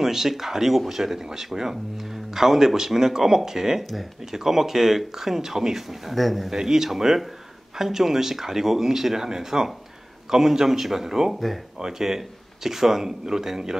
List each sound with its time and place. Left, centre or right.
0.0 s speech: centre
6.1 s speech: centre
6.5 s speech: centre